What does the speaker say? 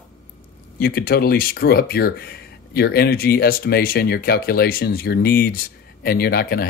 You could totally screw up your energy estimation, your calculations, your needs, and you're not going to